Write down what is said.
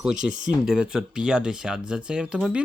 Хоче 7950 за цей автомобіль.